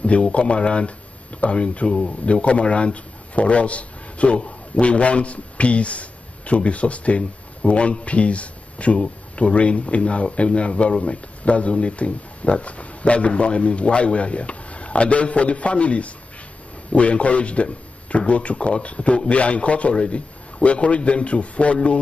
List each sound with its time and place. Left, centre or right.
0.0 s speech: left